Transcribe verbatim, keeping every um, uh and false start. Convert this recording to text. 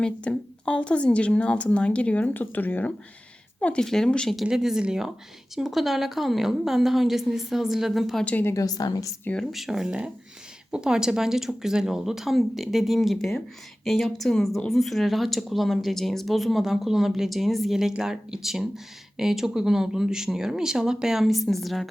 Ettim. Altı zincirimin altından giriyorum, tutturuyorum. Motiflerim bu şekilde diziliyor. Şimdi bu kadarla kalmayalım. Ben daha öncesinde size hazırladığım parçayı da göstermek istiyorum. Şöyle. Bu parça bence çok güzel oldu. Tam dediğim gibi yaptığınızda uzun süre rahatça kullanabileceğiniz, bozulmadan kullanabileceğiniz yelekler için çok uygun olduğunu düşünüyorum. İnşallah beğenmişsinizdir arkadaşlar.